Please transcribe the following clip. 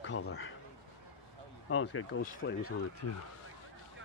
Color. Oh, it's got ghost flames on it too.